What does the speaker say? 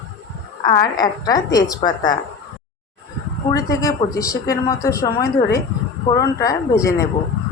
আর একটা তেজপাতা। 20 থেকে 25 সেকেন্ড মতো সময় ধরে ফোড়নটা ভেজে নেব।